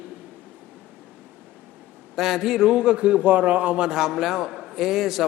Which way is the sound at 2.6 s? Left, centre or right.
Right.